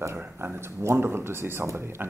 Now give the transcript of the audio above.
Better, and it's wonderful to see somebody, and